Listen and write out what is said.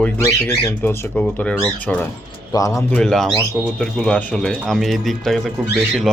ওইগুলো থেকে কিন্তু হচ্ছে কবুতরের রোগ ছড়ায়। তো আলহামদুলিল্লাহ আমার কবুতরগুলো আসলে আমি এই দিকটাতে খুব বেশি।